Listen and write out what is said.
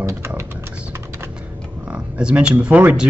Of x. As I mentioned before, we do